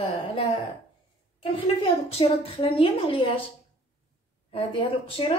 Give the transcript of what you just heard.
على كنخلي فيها هاد القشيره الدخلانيه ما عليهاش، هاد القشيره.